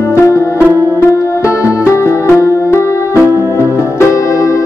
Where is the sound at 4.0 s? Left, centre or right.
Left.